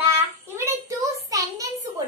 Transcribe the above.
ഇവിടെ to sentence.